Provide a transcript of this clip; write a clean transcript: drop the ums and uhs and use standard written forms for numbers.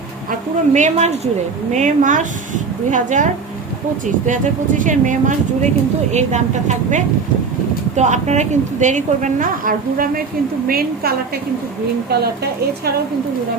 আর পুরো মে মাস জুড়ে, মে মাস 2025, 2025-এর মে মাস জুড়ে কিন্তু এই দামটা থাকবে। তো আপনারা কিন্তু দেরি করবেন না। আর হুরামের কিন্তু মেন কালারটা কিন্তু গ্রিন কালারটা, এছাড়াও কিন্তু হুরাম।